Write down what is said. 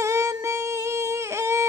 नेईं।